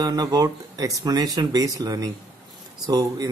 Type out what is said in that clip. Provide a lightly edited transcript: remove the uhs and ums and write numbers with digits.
Learn about explanation based learning. So in